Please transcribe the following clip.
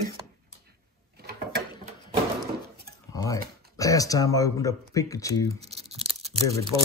All right, last time I opened up Pikachu Vivid Voltage.